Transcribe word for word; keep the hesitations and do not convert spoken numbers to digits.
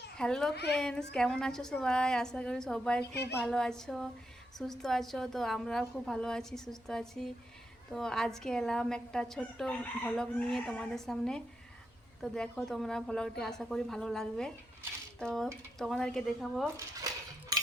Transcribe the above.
Hello friends, কেমন আছো সবাই? আশা করি সবাই খুব ভালো আছো, সুস্থ আছো। তো আমরাও খুব ভালো আছি, সুস্থ আছি। তো আজকে এলাম একটা ছোট্ট ভ্লগ নিয়ে তোমাদের সামনে। তো দেখো তোমরা ভ্লগটি, আশা করি ভালো লাগবে। তো তোমাদেরকে দেখাবো।